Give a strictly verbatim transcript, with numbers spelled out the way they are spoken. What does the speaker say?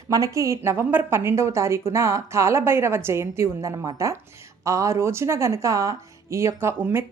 మనకి నవంబర్ పన్నెండవ తారీఖున కాలభైరవ జయంతి ఉందన్నమాట. ఆ రోజున గనక ఈ యొక్క ఉమ్మె.